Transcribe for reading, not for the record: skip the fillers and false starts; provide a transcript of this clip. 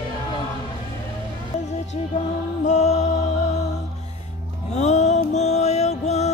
Ekigambo. Omwoyo.